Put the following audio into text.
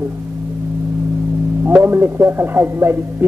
Moom la Cheikh Al Hadj Malick.